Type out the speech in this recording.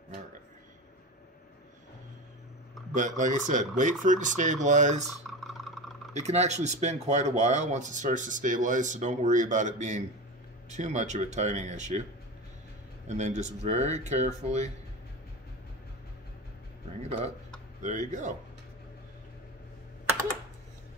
All right. But like I said, wait for it to stabilize. It can actually spin quite a while once it starts to stabilize, so don't worry about it being too much of a timing issue. And then just very carefully bring it up. There you go.